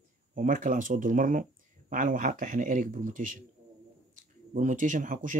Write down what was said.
Oo mar kale aan soo dulmarno. Macalin, waxaa qeexnay ereyga permutation. Permutation waxaa ku.